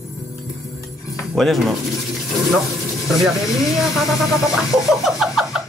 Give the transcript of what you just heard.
Guanyes o no? No, però mira, mira, mira, pa, pa, pa, pa, pa, pa.